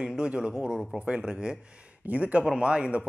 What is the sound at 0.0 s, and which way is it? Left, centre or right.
A man's voice, centre.